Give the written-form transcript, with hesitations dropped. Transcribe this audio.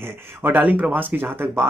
हैं। और डार्लिंग प्रभास की जहां तक बात